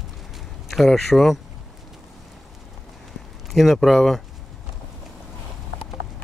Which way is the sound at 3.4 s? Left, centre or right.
Centre.